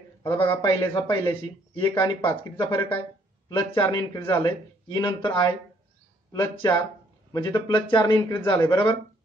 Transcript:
आता बघा, पहिल्याचा पहिल्याशी 1 आणि 5 कितीचा फरक आहे? +4ने इन्क्रीज झालंय. ई नंतर I +4, म्हणजे इथं +4ने इन्क्रीज झालंय, बरोबर.